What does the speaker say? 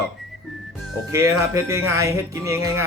โอเคครับเฮ็ดง่ายๆเฮ็ดกินเองง่ายๆ